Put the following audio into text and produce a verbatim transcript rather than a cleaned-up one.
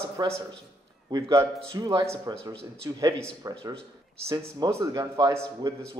Suppressors. We've got two light suppressors and two heavy suppressors. Since most of the gunfights with this